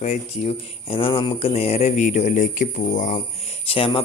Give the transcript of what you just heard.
ചെയ്യൂ. എന്നാൽ നമുക്ക് നേരെ വീഡിയോയിലേക്ക് പോവാം. ക്ഷമ.